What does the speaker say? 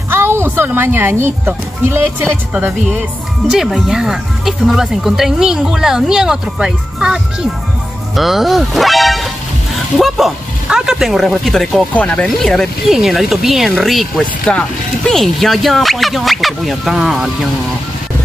Aún solo mañanito. Y leche, leche todavía es. Lleva ya. Esto no lo vas a encontrar en ningún lado, ni en otro país. Aquí no. ¿Ah? Guapo, acá tengo un refresquito de cocona, ve, mira, ve, bien heladito, bien rico está. Ven, ya, ya, ya, pues te voy a dar, ya.